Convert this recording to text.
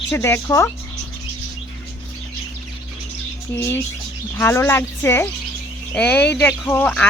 দেখো কি ভালো লাগছে। এই দেখো।